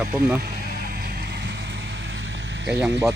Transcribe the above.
ครับผมเนาะ ก็ยังบ่